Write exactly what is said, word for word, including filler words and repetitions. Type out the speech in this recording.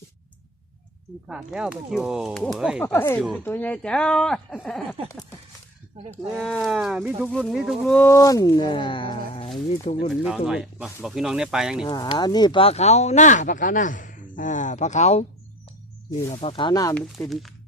มันขาดแล้วปลาซิว โอ้ยปลาซิว ตัวใหญ่แจ๋ว อ่ามีทุกรุ่นมีทุกรุ่นอ่ามีทุกรุ่นมี ขาวหน่อย ทุกรุ่น บอกบอกพี่น้องเนี่ยปลายังนี่ อ่าอันนี้ปลาขาวหน้าปลาขาวหน้าอ่าปลาขาว นี่แหละปลาขาวหน้ามันเป็น